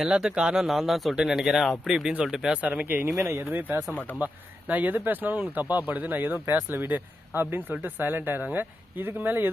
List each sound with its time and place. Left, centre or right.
0.1 s speech: centre
0.7 s speech: centre
2.5 s speech: right
2.8 s speech: right
3.2 s speech: right
3.5 s speech: right